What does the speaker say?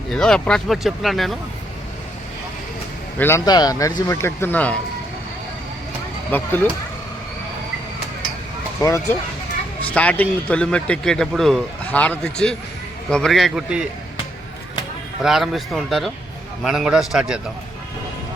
ఏదో అప్రాక్సిమేట్ చెప్తున్నాను నేను. వీళ్ళంతా నడిచి మెట్లు ఎక్కుతున్న భక్తులు చూడొచ్చు. స్టార్టింగ్ తొలి మెట్టు ఎక్కేటప్పుడు హారతిచ్చి కొబ్బరికాయ కొట్టి ప్రారంభిస్తూ ఉంటారు. మనం కూడా స్టార్ట్ చేద్దాం.